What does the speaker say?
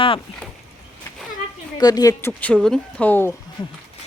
พ เกิดเหตุฉุกเฉินโทร